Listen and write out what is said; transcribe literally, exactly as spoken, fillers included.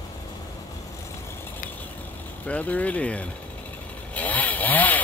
Feather it in.